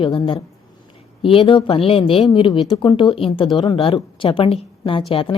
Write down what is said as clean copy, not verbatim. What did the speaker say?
యుగంధర్. ఏదో పనిలేందే మీరు వెతుక్కుంటూ ఇంత దూరం రారు. చెప్పండి, నా చేతన.